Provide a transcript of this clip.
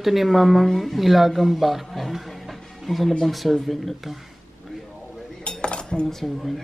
Ito ni Mamang nilagang baka. Nasaan na bang serving nito? Walang serving.